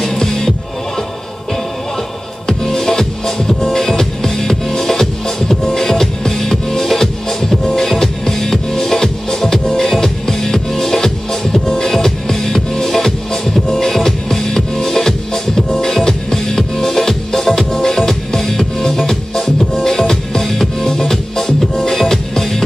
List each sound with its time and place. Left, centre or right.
0.0 s music: centre
2.4 s music: left